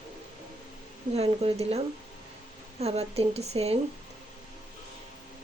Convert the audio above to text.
Join করে দিলাম। আবার 3টি চেন।